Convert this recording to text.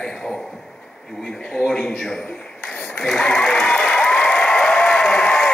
I hope you will all enjoy. Thank you very much.